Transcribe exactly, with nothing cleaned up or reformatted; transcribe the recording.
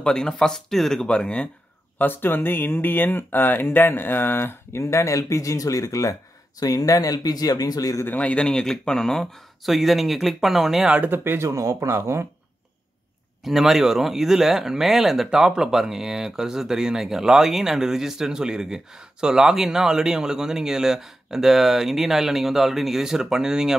பார்த்தீங்கன்னா ஃபஸ்ட்டு இது இருக்குது பாருங்கள். ஃபஸ்ட்டு வந்து Indian Indane Indane எல்பிஜின்னு சொல்லியிருக்குல்ல. So Indane LPG அப்படின்னு சொல்லி இருக்குது தெரியுங்களா? இதை நீங்கள் கிளிக் பண்ணணும். ஸோ இதை நீங்கள் கிளிக் பண்ண உடனே அடுத்த பேஜ் ஒன்று ஓப்பன் ஆகும். இந்த மாதிரி வரும். இதில் மேலே இந்த டாப்பில் பாருங்கள், என் கர்சர் தெரியுதுன்னு நினைக்கிறேன், லாகின் அண்ட் ரிஜிஸ்டர்னு சொல்லியிருக்கு. ஸோ லாகின்னா ஆல்ரெடி உங்களுக்கு வந்து நீங்கள் இதில் இந்த இந்தியன் ஆயிலில் நீங்கள் வந்து ஆல்ரெடி நீங்கள் ரிஜிஸ்டர் பண்ணியிருந்தீங்க.